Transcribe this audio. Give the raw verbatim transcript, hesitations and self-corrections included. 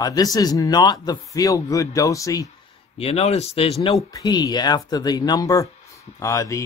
Uh, this is not the Feel Good Dosi. You notice there's no P after the number. Uh, the